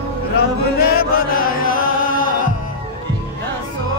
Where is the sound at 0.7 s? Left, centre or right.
Left.